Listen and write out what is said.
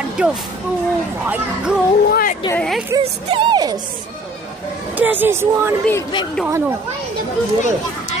Oh my God, what the heck is this? This is one big McDonald's.